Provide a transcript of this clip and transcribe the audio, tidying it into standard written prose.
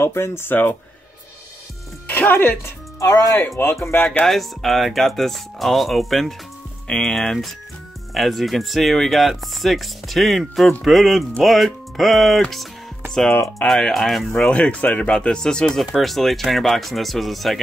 Open, so cut it. All right, welcome back, guys. I got this all opened, and as you can see, we got 16 Forbidden Light packs. So I am really excited about this. This was the first Elite Trainer box, and this was the second.